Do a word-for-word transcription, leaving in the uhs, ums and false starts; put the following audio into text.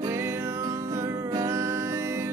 Will arrive.